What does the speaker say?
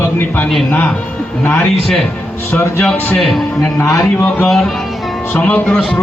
પગની પાનીએ ના, નારી છે, સર્જક છે ને નારી વગર સમગ્ર.